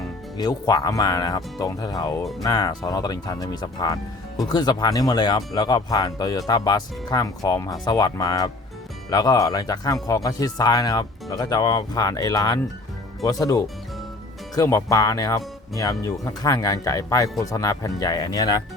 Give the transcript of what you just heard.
เลี้ยวขวามานะครับ ตรงแถวๆหน้าสน.ตลิ่งชันจะมีสะพาน คุณขึ้นสะพานนี้มาเลยครับ แล้วก็ผ่านโตโยต้าบัสข้ามคลองมหาสวัสดิ์มาครับ แล้วก็หลังจากข้ามคลองก็ชิดซ้ายนะครับ แล้วก็จะมาผ่านไอ้ร้าน วัสดุ เครื่องประปาเนี่ยครับเนี่ยมันอยู่ข้างๆกันกับไอ้ป้ายโฆษณาแผ่นใหญ่อันเนี้ยนะ